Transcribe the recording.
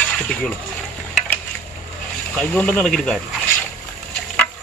പൊട്ടിക്കുള്ളൂ. കൈ കൊണ്ടൊന്നും ഇളക്കിയിട്ട് കാര്യം.